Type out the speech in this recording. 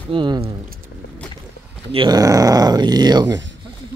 Ja, Junge.